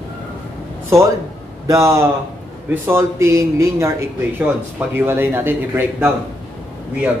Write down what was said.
Solve the resulting linear equations. Paghiwalay natin, i-break down. We have